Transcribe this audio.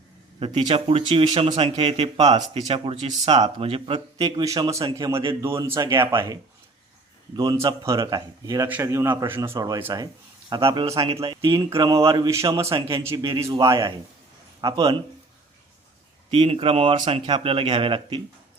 तर तिच्या पुढची विषम संख्या येते 5, तिच्या पुढची 7. म्हणजे प्रत्येक विषम संख्येमध्ये दोनचा गॅप आहे, दोनचा फरक आहे. हे लक्षात घेऊन हा प्रश्न सोडवायचा आहे. आता आपल्याला सांगितलं आहे, तीन क्रमवार विषम संख्यांची बेरीज वाय आहे. आपण तीन क्रमवार संख्या आपल्याला घ्याव्या लागतील.